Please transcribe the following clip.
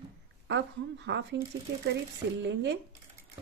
अब हम ½ इंची के करीब सिल लेंगे।